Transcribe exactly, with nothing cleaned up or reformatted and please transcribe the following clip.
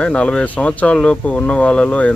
నలభై సంవత్సరాల లోపు ఉన్న వాళ్ళలో.